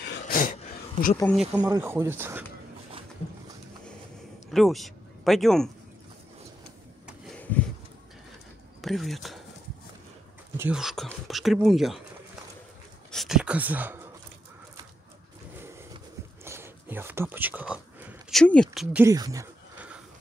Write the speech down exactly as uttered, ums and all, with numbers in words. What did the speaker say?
Уже по мне комары ходят. Люсь, пойдем. Привет. Девушка, пошкребунья. Стрекоза. Я в тапочках. Чё нет тут деревня?